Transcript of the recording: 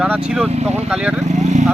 যারা ছিল তখন কালিয়াটের।